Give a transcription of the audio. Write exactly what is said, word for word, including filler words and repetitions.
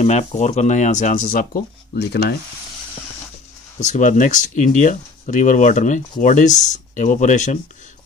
Map cover करना है, यहाँ से आंसर्स आपको लिखना है। उसके बाद next India river water में what is evaporation?